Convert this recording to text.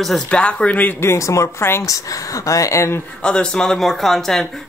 Is back. We're gonna be doing some more pranks and some other more content.